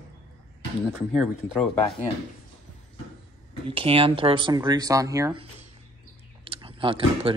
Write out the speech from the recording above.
And then from here, we can throw it back in. You can throw some grease on here. I'm not gonna put